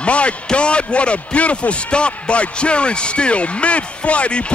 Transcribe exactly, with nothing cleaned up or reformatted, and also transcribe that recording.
My God, what a beautiful stop by Jared Steele. Mid-flight, he